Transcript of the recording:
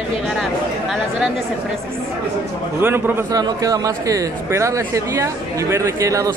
Llegar a las grandes empresas. Pues bueno, profesora, no queda más que esperar ese día y ver de qué lado.